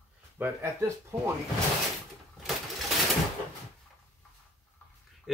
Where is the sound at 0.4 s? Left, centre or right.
Right.